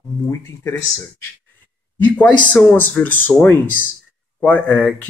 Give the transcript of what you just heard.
Muito interessante. E quais são as versões que